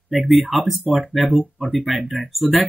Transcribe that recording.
like the HubSpot webhook or the Pipedrive. So that